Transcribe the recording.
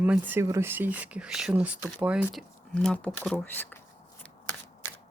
Найманців російських, що наступають на Покровськ.